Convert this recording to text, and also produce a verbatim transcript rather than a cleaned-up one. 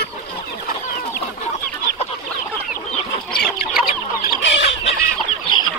(no speech)